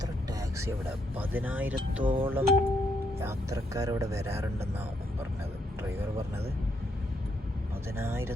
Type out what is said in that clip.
എത്ര ടാക്സി ഇവിടെ 10,000-ത്തോളം യാത്രക്കാരിവിടെ വരാറുണ്ടെന്നാണ് പറഞ്ഞത്, ഡ്രൈവർ പറഞ്ഞത്. 10,000.